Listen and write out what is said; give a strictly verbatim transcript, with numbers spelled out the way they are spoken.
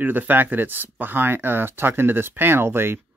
Due to the fact that it's behind, uh, tucked into this panel, they